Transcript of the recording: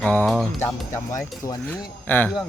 อ๋อ จำไว้ ส่วนนี้ อ่า เครื่อง